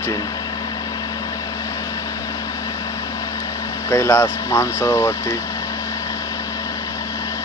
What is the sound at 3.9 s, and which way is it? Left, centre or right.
Speech, left.